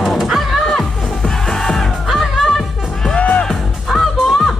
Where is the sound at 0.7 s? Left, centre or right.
Centre.